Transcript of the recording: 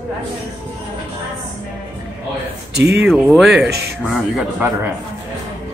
Delish. I know, you got the better half.